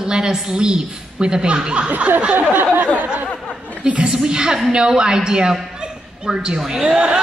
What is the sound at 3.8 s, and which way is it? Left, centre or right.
A woman's voice, right.